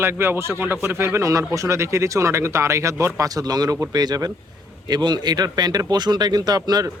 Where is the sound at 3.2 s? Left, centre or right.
Right.